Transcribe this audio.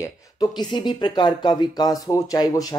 तो किसी भी प्रकार का विकास हो, चाहे वो।